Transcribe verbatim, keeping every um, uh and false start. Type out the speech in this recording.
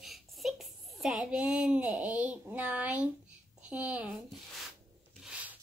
Six, seven, eight, nine, ten.